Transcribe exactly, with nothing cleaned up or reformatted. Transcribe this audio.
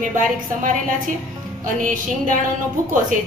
મેં બારીક સમારેલા છે અને શિંગદાણાનો ભૂકો છે.